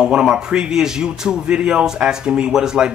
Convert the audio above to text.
On one of my previous YouTube videos asking me what it's like